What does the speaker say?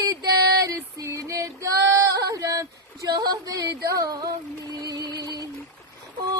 در سینه دارم جاودانی.